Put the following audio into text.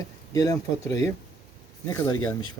Gelen faturayı, ne kadar gelmiş.